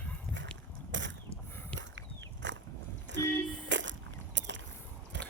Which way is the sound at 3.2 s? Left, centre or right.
Left.